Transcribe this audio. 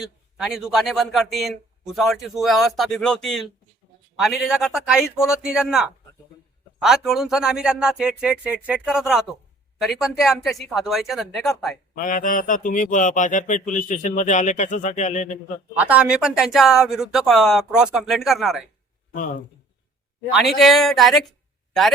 आणि दुकाने बंद करतील, भुसावळची सुव्यवस्था बिघडवतील. आम्ही त्याच्याकरता काहीच बोलत नाही त्यांना. हात जोडून सण आम्ही त्यांना set set set set करत राहतो, तरी पण ते आमच्याशी खाजवायचे धंदे करताय. मग आता आता तुम्ही बाजारपेठ पोलीस स्टेशन मध्ये आले, कशासाठी आले नेमकं? आता आम्ही पण त्यांच्या विरुद्ध क्रॉस कंप्लेंट करणार आहे. आणि ते डायरेक्ट.